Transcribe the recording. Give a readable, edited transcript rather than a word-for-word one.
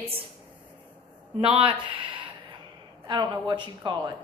It's not, I don't know what you'd call it.